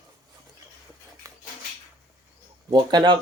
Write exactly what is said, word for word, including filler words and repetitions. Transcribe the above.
Huwag ka na.